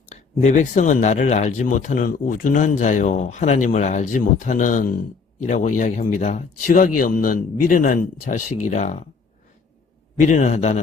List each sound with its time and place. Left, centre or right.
0.1 s speech: left
10.2 s speech: left